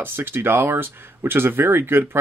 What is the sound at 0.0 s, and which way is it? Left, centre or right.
Speech, right.